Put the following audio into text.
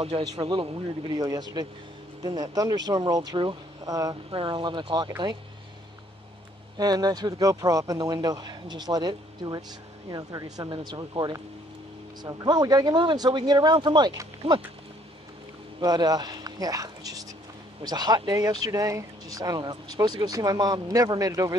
Apologize for a little weird video yesterday. Then that thunderstorm rolled through right around 11 o'clock at night. And I threw the GoPro up in the window and just let it do its, 30 some minutes of recording. So come on, we gotta get moving so we can get around for Mike. Come on. But yeah, it was a hot day yesterday. Just, I don't know. I was supposed to go see my mom, never made it over.